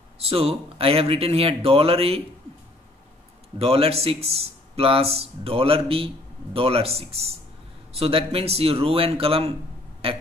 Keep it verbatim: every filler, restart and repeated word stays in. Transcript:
So I have written here dollar A dollar six plus dollar B dollar six. So that means your row and column.